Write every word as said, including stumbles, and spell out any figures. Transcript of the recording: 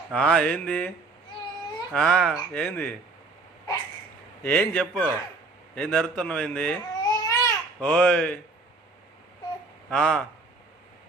ఆ, ఏంది? ఆ, ఏంది? ఏం చెప్పు, ఏం జరుగుతున్నావు? ఏంది? ఓయ్. ఆ.